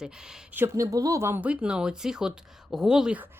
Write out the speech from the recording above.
Щоб не було вам видно оцих от голих.